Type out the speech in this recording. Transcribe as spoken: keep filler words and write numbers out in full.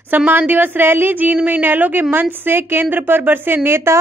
सम्मान दिवस रैली, जींद में इनेलो के मंच से केंद्र पर बरसे नेता।